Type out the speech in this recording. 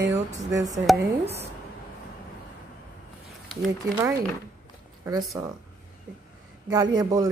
Tem outros desenhos. E aqui vai indo. Olha só. Galinha.